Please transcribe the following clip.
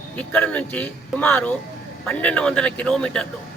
ఇక్కడ నుంచి సుమారు 1200 కిలోమీటర్లు.